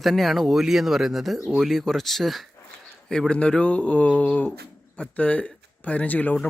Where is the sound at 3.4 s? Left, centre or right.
Left.